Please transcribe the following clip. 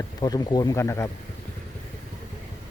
พอสมควรเหมือนกันนะครับ